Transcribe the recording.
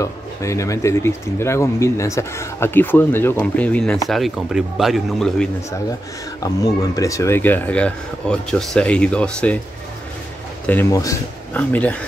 Me viene a mente Drifting Dragon, Vinland Saga. Aquí fue donde yo compré Vinland Saga y compré varios números de Vinland Saga a muy buen precio. Ve que acá 8, 6, 12. Tenemos, ah, mira,